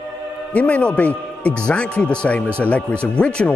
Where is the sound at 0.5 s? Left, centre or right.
Left.